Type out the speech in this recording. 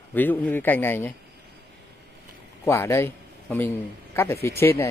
Ví dụ như cái cành này nhé, quả đây mà mình cắt ở phía trên này.